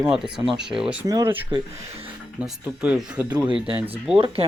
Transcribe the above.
Займатися нашою восьмерочкою. Наступив другий день зборки.